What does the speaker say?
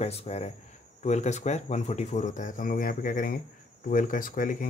का स्क्वायर है, 12 का स्क्वायर 144 होता है। तो हम लोग यहाँ पे क्या करेंगे, 12 का स्क्वायर लिखेंगे।